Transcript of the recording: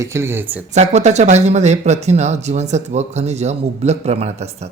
देखील घ्यायचे. चाकवताच्या भाजीमध्ये प्रथिन, जीवनसत्व, खनिज मुबलक प्रमाणात असतात.